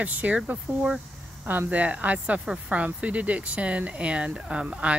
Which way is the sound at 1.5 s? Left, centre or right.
Right.